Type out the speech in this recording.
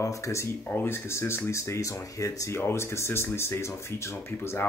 Because he always consistently stays on hits. He always consistently stays on features on people's albums.